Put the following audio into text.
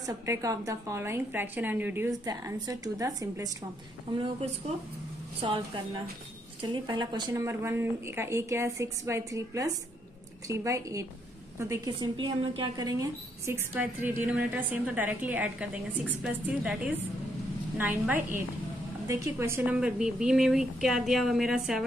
Subtract of the following fraction and reduce the answer to the simplest form. हम लोगों को इसको solve करना है। चलिए पहला क्वेश्चन नंबर 1 का ए क्या है, 6/3 प्लस 3/8। तो देखिए सिंपली हम लोग क्या करेंगे, 6/3 डिनोमिनेटर सेम तो डायरेक्टली ऐड कर देंगे, 6 plus 3 that is 9/8। अब देखिए question number B में भी क्या दिया हुआ मेरा 7।